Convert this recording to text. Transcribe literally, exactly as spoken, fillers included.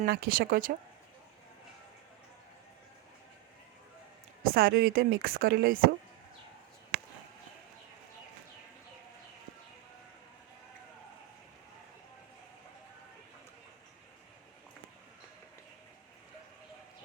નાખી શકો છો. સારી રીતે મિક્સ કરી લઈશું.